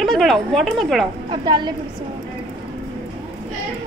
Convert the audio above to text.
मत बढ़ाओ, वाटर मत बढ़ाओ। अब डाल ले फिर से।